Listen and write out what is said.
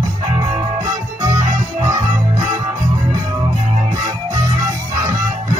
(no speech)